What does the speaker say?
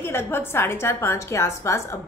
कि लगभग 4:30-5 के आसपास अब।